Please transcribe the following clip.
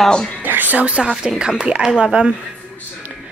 They're so soft and comfy. I love them.